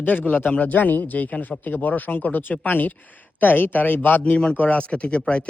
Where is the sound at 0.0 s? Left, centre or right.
Left.